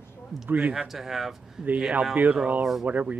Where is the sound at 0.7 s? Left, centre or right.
Centre.